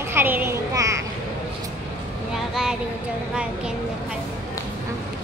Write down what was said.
खड़े रहने का।